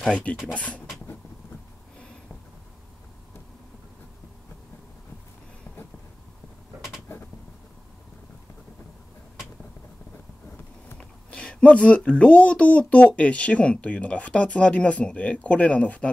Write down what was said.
書いていきます。まず、労働と資本というのが2つありますので、これらの2